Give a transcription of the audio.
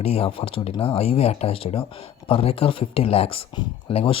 Opportunity, highway attached, per acre 50 lakhs.